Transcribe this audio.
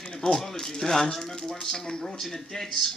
Oh, two hands. I remember once someone brought in a dead.